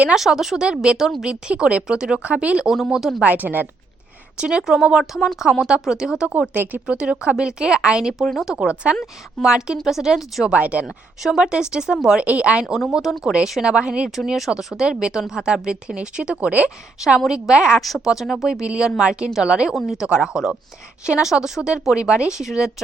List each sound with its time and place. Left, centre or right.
0.1 s speech: centre
2.6 s speech: centre
3.2 s speech: right
4.4 s speech: centre
6.5 s speech: right
6.8 s speech: centre
10.5 s speech: right
10.8 s speech: centre
12.2 s speech: right
12.6 s speech: centre
13.3 s speech: centre
17.0 s speech: centre
18.6 s speech: centre